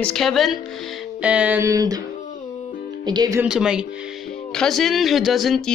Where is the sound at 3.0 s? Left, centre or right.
Centre.